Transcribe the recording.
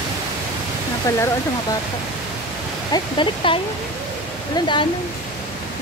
Napalaruan sa mga bata. Ay, balik tayo. Walang daanan.